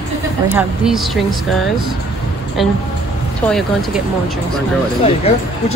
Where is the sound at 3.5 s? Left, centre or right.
Centre.